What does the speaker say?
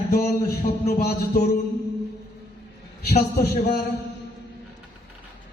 দল স্বপ্নবাজ তরুণ স্বাস্থ্যসেবার।